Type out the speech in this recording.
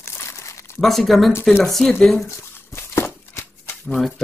Básicamente la 7, bueno, esta